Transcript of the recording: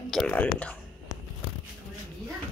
Quemando.